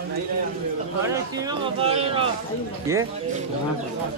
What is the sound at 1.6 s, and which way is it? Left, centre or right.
Speech, centre.